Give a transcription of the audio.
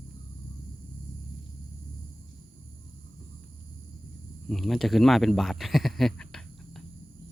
มันจะขึ้นมาเป็นบาท